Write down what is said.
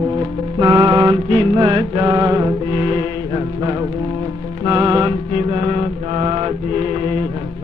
நான் சின்ன ஜாதி அல்லவோ, நான் சின்ன ஜாதி.